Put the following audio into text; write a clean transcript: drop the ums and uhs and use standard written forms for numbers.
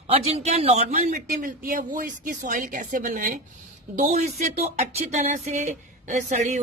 और जिनके यहाँ नॉर्मल मिट्टी मिलती है वो इसकी सॉइल कैसे बनाएं। दो हिस्से तो अच्छी तरह से सड़ी।